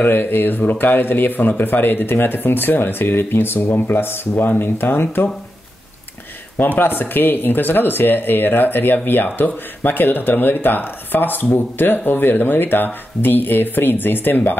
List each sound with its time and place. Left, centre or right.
0.0 s speech: left
6.6 s speech: left